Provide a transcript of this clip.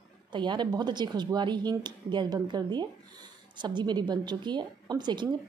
तैयार है। बहुत अच्छी खुशबू आ रही हींग की। गैस बंद कर दिए। सब्जी मेरी बन चुकी है। हम सेकेंगे।